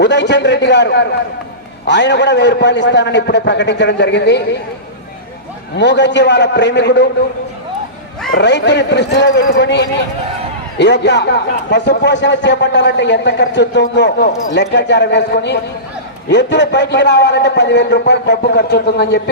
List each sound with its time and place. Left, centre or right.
0.0 s a man's voice: left
5.7 s a man's voice: left
8.4 s a man's voice: left